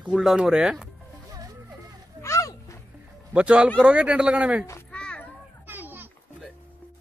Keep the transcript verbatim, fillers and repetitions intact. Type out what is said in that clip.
Cool down हो रहे हैं। बच्चों हेल्प करोगे टेंट लगाने में?